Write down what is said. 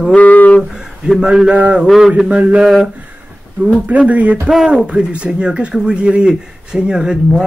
Oh, j'ai mal là, oh, j'ai mal là. Vous vous plaindriez pas auprès du Seigneur. Qu'est-ce que vous diriez? Seigneur, aide-moi.